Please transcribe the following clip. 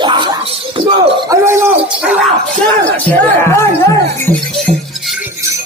ஐயோ, ஐயோ, ஐயோ, ஐயோ, ஏய், ஏய், ஏய்.